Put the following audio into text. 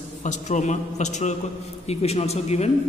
First row equation also given.